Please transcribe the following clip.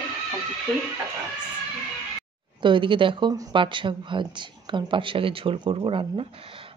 Complete করি, তারপর আসছি। তো এদিকে দেখো পাট শাক ভাজছি, কারণ পাট শাকের ঝোল করবো রান্না।